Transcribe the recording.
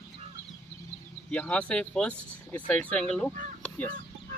यहाँ से फर्स्ट इस साइड से एंगल लो, यस।